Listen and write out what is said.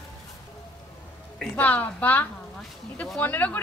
বাবা, এই তো 15।